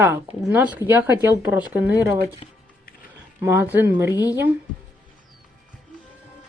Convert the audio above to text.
Так, у нас я хотел просканировать магазин Мрії.